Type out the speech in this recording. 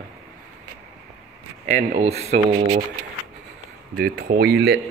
And also the toilet.